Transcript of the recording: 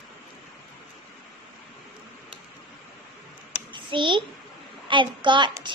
See, I've got